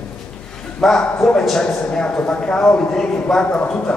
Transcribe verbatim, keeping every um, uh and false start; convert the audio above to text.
Ma come ci ha insegnato Macao, idee che guardano tutta